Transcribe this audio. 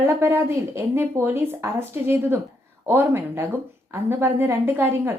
കള്ളപ്പരാതിയിൽ എന്നെ police arrest ചെയ്തതും ഓർമ്മയുണ്ടാകും. അന്ന് പറഞ്ഞ രണ്ട് കാര്യങ്ങൾ.